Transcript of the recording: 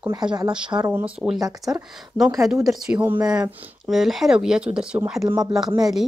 حاجة على شهر ونص ولا أكثر. Donc هادو درت فيهم الحلويات ودرت فيهم واحد المبلغ مالي.